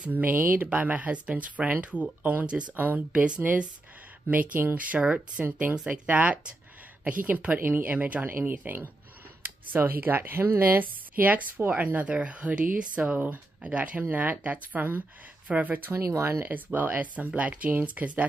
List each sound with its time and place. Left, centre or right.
0.1 s speech: right
4.3 s speech: right
4.9 s speech: right
15.9 s speech: right
16.4 s speech: right